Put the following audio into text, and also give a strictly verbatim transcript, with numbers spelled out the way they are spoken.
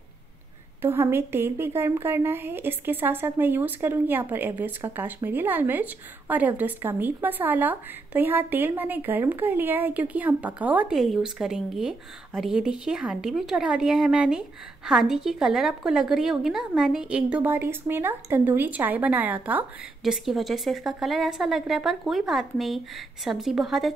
तो हमें तेल भी गर्म करना है। इसके साथ साथ मैं यूज़ करूँगी यहाँ पर एवरेस्ट का काश्मीरी लाल मिर्च और एवरेस्ट का मीट मसाला। तो यहाँ तेल मैंने गर्म कर लिया है क्योंकि हम पका हुआ तेल यूज़ करेंगे। और ये देखिए हांडी भी चढ़ा दिया है मैंने। हांडी की कलर आपको लग रही होगी ना, मैंने एक दो बार इसमें ना तंदूरी चाय बनाया था जिसकी वजह से इसका कलर ऐसा लग रहा है, पर कोई बात नहीं, सब्ज़ी बहुत।